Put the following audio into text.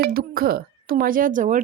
दुःख तू माझ्या जवळ.